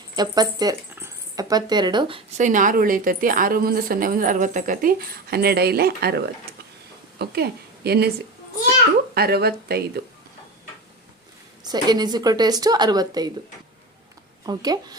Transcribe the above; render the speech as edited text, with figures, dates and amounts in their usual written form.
72. So ಇನ್ನು ಆರು ಉಳಿತೈತಿ. ಆರು ಮುಂದೆ ಸೊನ್ನೆ ಬಂದ್ರೆ 60 ಆಕತಿ. 12 ಐಲೆ 60. Okay, N is to 65. So n is equal to ಎಷ್ಟು? 65. ಓಕೆ.